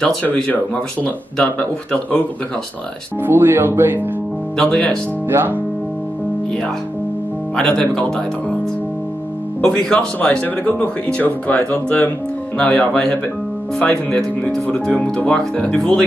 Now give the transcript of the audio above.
Dat sowieso, maar we stonden daarbij opgeteld ook op de gastenlijst. Voelde je je ook beter? Dan de rest? Ja? Ja, maar dat heb ik altijd al gehad. Over die gastenlijst, daar wil ik ook nog iets over kwijt, want nou ja, wij hebben 35 minuten voor de deur moeten wachten. Toen voelde ik